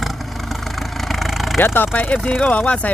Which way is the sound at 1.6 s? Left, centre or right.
Left.